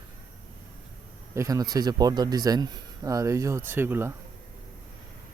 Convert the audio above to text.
এখানে হচ্ছে এই যে পর্দার ডিজাইন, আর এই যে হচ্ছে এগুলা।